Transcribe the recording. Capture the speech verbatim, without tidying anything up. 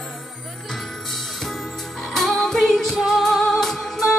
I'll reach out my